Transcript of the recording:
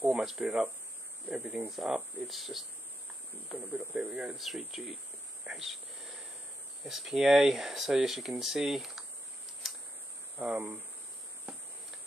Almost booted up. Everything's up. It's just going to boot up. There we go, the 3G HSPA. So as you can see,